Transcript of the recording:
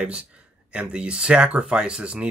And the sacrifices needed.